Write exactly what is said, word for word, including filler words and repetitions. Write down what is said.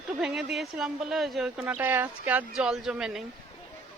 একটু ভেঙে দিয়েছিলাম বলে ওই যে ওই কোনাটায় আজকে আর জল জমে নেই।